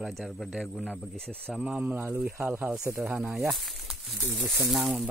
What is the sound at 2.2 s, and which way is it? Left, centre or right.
Speech, centre.